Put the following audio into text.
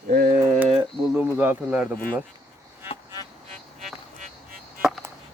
Bulduğumuz altınlar da bunlar.